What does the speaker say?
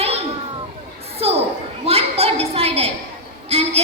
So, one bird decided, and